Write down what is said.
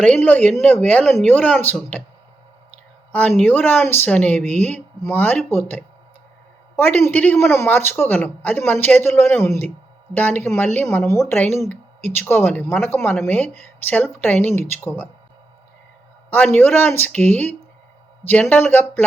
బ్రెయిన్లో ఎన్నో వేల న్యూరాన్స్ ఉంటాయి. ఆ న్యూరాన్స్ అనేవి మారిపోతాయి. వాటిని తిరిగి మనం మార్చుకోగలం. అది మన చేతుల్లోనే ఉంది. దానికి మళ్ళీ మనము ట్రైనింగ్ ఇచ్చుకోవాలి. మనకు మనమే సెల్ఫ్ ట్రైనింగ్ ఇచ్చుకోవాలి. ఆ న్యూరాన్స్కి జనరల్గా.